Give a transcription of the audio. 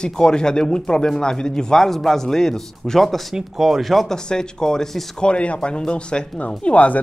Core já deu muito problema na vida de vários brasileiros. O J5 Core, J7 Core, esses Core aí, rapaz, não dão certo não. E o A